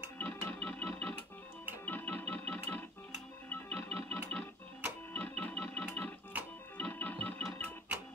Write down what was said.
(no speech)